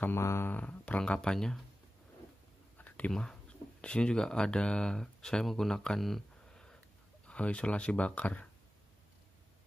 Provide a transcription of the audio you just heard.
Sama perlengkapannya, ada timah. Di sini juga ada, saya menggunakan isolasi bakar.